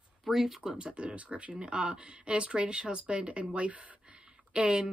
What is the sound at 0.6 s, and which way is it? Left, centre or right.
Speech, right.